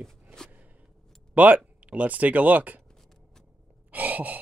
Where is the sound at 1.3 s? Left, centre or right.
Right.